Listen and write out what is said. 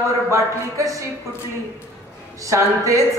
बाटली कशी फुटली, शांतेच.